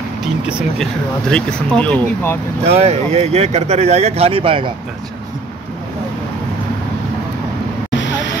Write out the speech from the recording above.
तीन किस्म के, درې قسم دی۔ ये करता रह जाएगा, खा नहीं पाएगा। अच्छा।